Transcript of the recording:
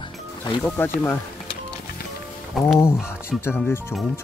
자, 이것까지만. 어우, 진짜 잠자리 숲이 엄청.